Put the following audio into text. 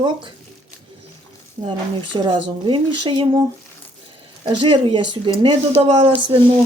Зараз ми все разом вимішаємо. Жиру я сюди не додавала свиного.